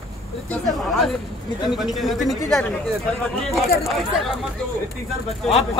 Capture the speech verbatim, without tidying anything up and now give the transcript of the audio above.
नीचे नीचे नीचे नीचे नीचे जा रहे नीचे। आप।